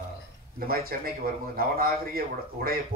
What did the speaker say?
இந்த மாதிரி சென்னைக்கு வரும்போது நவநாகரிக உடைய.